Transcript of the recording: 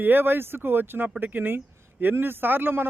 ఏ వయసుకు వచ్చినప్పటికీ ఎన్నిసార్లు మనం